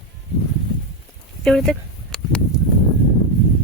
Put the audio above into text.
तेवढं.